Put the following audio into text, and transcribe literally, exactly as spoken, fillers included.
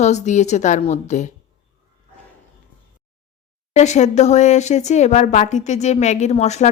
Sauce দিয়েছে তার মধ্যে। সেদ্ধ হয়ে এসেছে। এবার বাটিতে যে ম্যাগির মশলা।